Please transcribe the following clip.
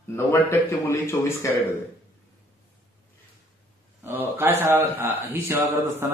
90% मुली 24 कॅरेट आहे. काय सांगाल, ही सेवा करत असताना?